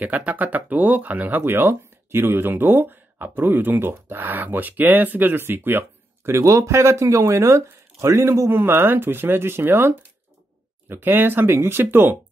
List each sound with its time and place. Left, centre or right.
0.0 s speech: right
6.3 s speech: right